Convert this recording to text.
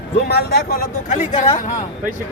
जो माल दाखवला तो खाली करा. पैसे.